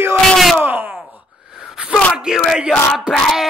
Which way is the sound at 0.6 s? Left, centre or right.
Right.